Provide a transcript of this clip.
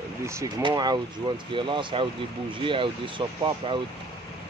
Les segments، عاود joint culasse، عاود les bougies، عاود les soupapes، عاود.